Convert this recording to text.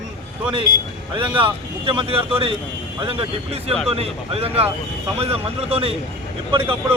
తోని, అదేవిధంగా ముఖ్యమంత్రి గారితో, అదేవిధంగా డిప్యూటీ సీఎంతోని, అదేవిధంగా సంబంధిత మంత్రులతోని ఎప్పటికప్పుడు.